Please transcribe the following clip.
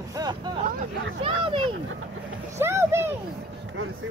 Shelby! Shelby!